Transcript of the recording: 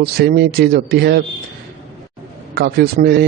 Same ही चीज़ होती है, काफ़ी उसमें।